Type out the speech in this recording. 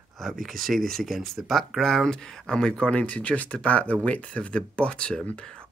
I hope you can see this against the background, and we've gone into just about the width of the bottom.